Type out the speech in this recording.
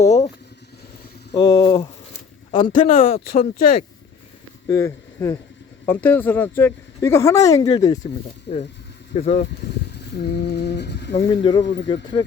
안테나 선 잭, 예, 안테나 선 잭, 이거 하나 연결되어 있습니다. 예, 그래서 농민 여러분께.